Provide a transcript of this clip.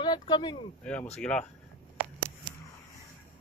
Red coming. Ya, mo sige la.